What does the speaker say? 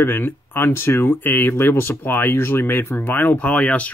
Ribbon onto a label supply, usually made from vinyl, polyester,